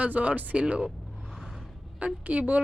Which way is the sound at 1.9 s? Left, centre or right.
Right.